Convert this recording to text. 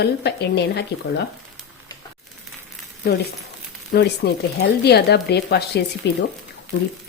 ಸ್ವಲ್ಪ ಎಣ್ಣೆಯನ್ನು ಹಾಕಿಕೊಳ್ಳುವ. ನೋಡಿ ನೋಡಿ ಸ್ನೇಹಿತರೆ, ಹೆಲ್ದಿಯಾದ ಬ್ರೇಕ್ಫಾಸ್ಟ್ ರೆಸಿಪಿ ಇದು. ಒಂದು.